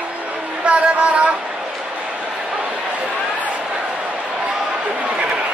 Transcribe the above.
Bada bada.